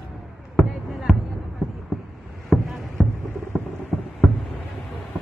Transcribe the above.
Live nila, ayan o Cavite.